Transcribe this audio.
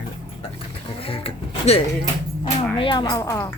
อ้าวไม่ยอมเอาออก